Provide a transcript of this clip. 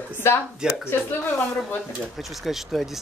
Да. Дякую. Щасливої вам роботи. Хочу сказать, что я